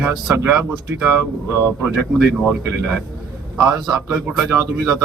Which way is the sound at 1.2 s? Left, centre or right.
Right.